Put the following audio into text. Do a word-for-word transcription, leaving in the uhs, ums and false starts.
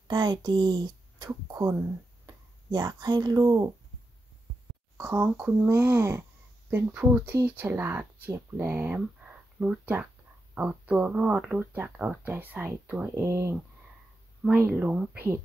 ได้ดีทุกคน อยากให้ลูก ของคุณแม่เป็นผู้ที่ฉลาดเฉียบแหลม รู้จักเอาตัวรอด รู้จักเอาใจใส่ตัวเอง ไม่หลงผิด